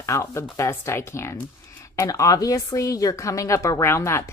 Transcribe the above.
Out the best I can. And obviously you're coming up around that.